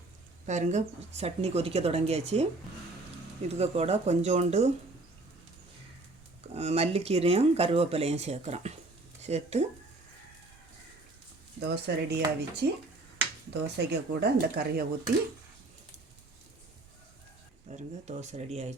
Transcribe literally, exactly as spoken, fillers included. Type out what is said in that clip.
பாருங்கள், சட்னி கொதிக்க தொடங்கியாச்சு. இதுக்கு கூட கொஞ்சோண்டு மல்லிக்கீரையும் கருவேப்பிலையும் சேர்க்குறோம். சேர்த்து தோசை ரெடியாக வச்சு தோசைக்கு கூட இந்த கறியை ஊற்றி பாருங்கள், தோசை ரெடி ஆயிடுச்சு.